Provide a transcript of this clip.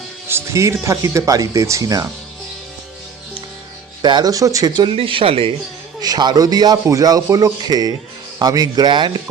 স্থির থাকিতে পারিতেছি না। 1346 সালে শারদীয়া পূজা উপলক্ষে আমি গ্র্যান্ড।